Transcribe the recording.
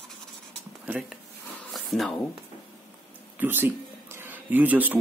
Right now you see, you just